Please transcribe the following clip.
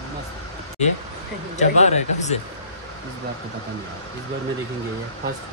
मस्त। ये चबा रहा है कब से? इस बार तो पता नहीं यार, इस बार मैं देखेंगे ये फर्स्ट।